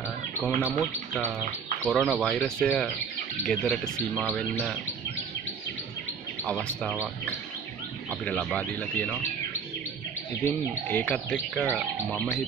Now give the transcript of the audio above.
කොහොම නමුත් කොරෝනා වෛරසය ගෙදරට සීමා වෙන්න අවස්ථාවක් අපිට ලබා දීලා තියෙනවා. ඉතින් ඒකත් එක්ක මම.